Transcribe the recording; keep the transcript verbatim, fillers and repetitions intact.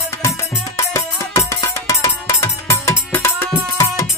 सचमुच अपना।